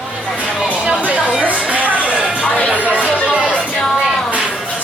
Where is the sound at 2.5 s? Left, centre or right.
Left.